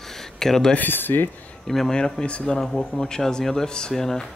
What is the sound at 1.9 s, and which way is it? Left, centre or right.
Speech, centre.